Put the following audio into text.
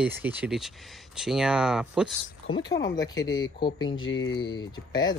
Skate Elite. Tinha... Putz, como é que é o nome daquele coping de pedra?